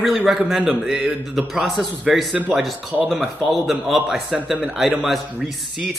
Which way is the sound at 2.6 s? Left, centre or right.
Centre.